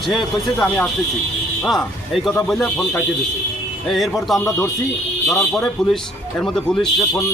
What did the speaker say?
সে কইছে যে আমি আসতেছি, হ্যাঁ, এই কথা বললে ফোন কাটিয়ে দিছে। এরপর তো আমরা ধরছি, ধরার পরে পুলিশ, এর মধ্যে পুলিশ ফোন।